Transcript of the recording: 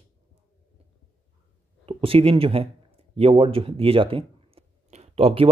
तो उसी दिन जो है ये अवार्ड जो है दिए जाते हैं। तो अब की।